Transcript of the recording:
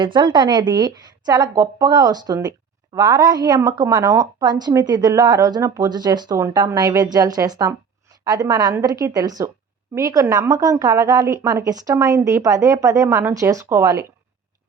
Result అనేది చాలా గొప్పగా వస్తుంది. వారాహి అమ్మకు మనం పంచమి తిథుల్లో ఆ రోజున పూజ చేస్తూ ఉంటాం, నైవేద్యాలు చేస్తాం. అది మనందరికీ తెలుసు. మీకు నమ్మకం కలగాలి, మనకిష్టమైంది పదే పదే మనం చేసుకోవాలి.